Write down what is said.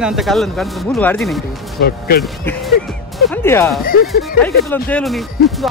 ಅಂತ ಕಲ್ಲನ್ನು ಕಂತ ಮೂಲು ಆಡ್ತೀನಿ. ಅಂತೀಯಾ? ಐಕತ್ತಲ ಅಂತ ಹೇಳು ನೀ.